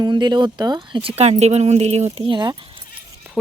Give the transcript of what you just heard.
बनवून दिलं होतं, ह्याची कांडी बनवून दिली होती ह्याला.